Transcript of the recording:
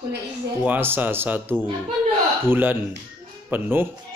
puasa satu bulan penuh.